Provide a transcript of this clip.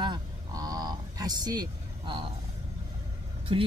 다시.